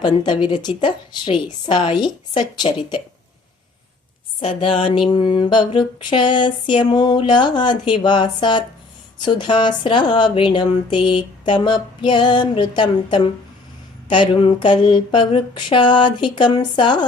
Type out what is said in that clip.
ಪಂತ ವಿರಚಿತ ಶ್ರೀ ಸಾಯಿ ಸಚ್ಚರಿತೆ. ಸದಾ ನಿಂಬವೃಕ್ಷಸ್ಯ ಮೂಲಾಧಿವಾಸಾತ್ ಸುಧಾಸ್ರಾವಿಣಂ ತೀಕ್ತಮಪ್ಯಮೃತಂ ತಂ ತರುಂ ಕಲ್ಪವೃಕ್ಷಾಧಿಕಂ.